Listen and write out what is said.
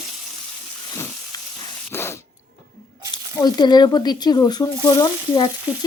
ওই তেলের ওপর দিচ্ছি রসুন ফোড়ন, পেঁয়াজ কুচি।